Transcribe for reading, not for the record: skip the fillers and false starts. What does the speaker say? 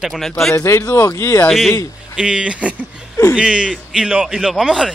Con el Parecéis dúo guía, sí. Y lo vamos a